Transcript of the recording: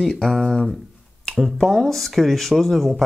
On pense que les choses ne vont pas.